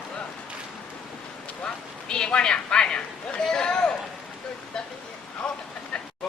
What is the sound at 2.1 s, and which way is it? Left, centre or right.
Speech, left.